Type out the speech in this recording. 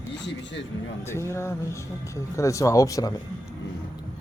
22시에 종료한대. 티라미수 케이크. 근데 지금 9시라며.